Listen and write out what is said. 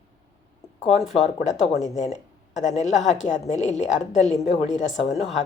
Cornflour ಕೂಡ ತೊಗೊಂಡಿದ್ದೇನೆ. ಅದನ್ನೆಲ್ಲ ಹಾಕಿ ಆದಮೇಲೆ ಇಲ್ಲಿ ಅರ್ಧ ಲಿಂಬೆ ಹುಳಿ ರಸವನ್ನು.